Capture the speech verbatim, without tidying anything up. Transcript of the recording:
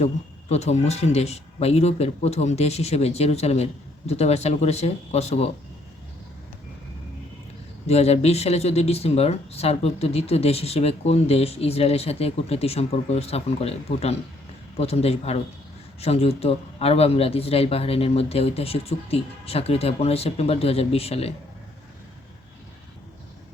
প্রথম মুসলিম দেশ বা ইউরোপের প্রথম দেশ হিসেবে জেরুজালেমের দূতাবাস চালু করেছে কসোভো। দুই হাজার বিশ সালে চোদ্দোই ডিসেম্বর সার্কভুক্ত দ্বিতীয় দেশ হিসেবে কোন দেশ ইসরায়েলের সাথে কূটনৈতিক সম্পর্ক স্থাপন করে? ভুটান। প্রথম দেশ ভারত। সংযুক্ত আরব আমিরাত ইসরায়েল বাহরাইনের মধ্যে ঐতিহাসিক চুক্তি স্বাক্ষরিত হয় পনেরোই সেপ্টেম্বর দু হাজার বিশ সালে।